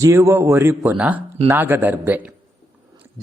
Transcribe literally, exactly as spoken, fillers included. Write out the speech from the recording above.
ಜೀವ ಒರಿಪುನ ನಾಗದರ್ಬೆ.